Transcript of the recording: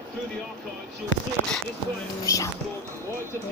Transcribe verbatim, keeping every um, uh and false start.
Through the archives, you'll see that this player scored quite a few.